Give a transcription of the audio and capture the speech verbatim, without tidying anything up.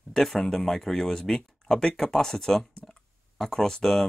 different than micro U S B. A big capacitor across the